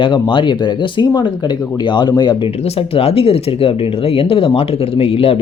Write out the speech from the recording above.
மாறிய பிறகு சீமானுக்கு கிடைக்கக்கூடிய ஆளுமை அப்படின்றது சற்று அதிகரிச்சிருக்கு அப்படின்றதுல எந்தவித மாற்று கருத்துமே இல்லை.